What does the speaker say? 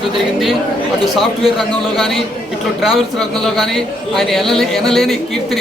జరిగింది. అటు సాఫ్ట్వేర్ రంగంలో కానీ, ఇటు ట్రావెల్స్ రంగంలో కానీ ఆయన ఎనలేని కీర్తిని.